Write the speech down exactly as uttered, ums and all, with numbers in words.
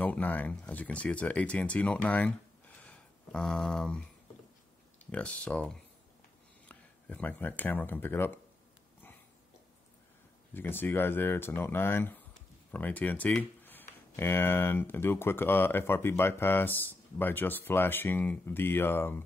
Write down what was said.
Note nine. As you can see, it's an A T and T Note nine. Um, yes, so if my camera can pick it up. As you can see, guys, there, it's a Note nine from A T and T. And I do a quick uh, F R P bypass by just flashing the um,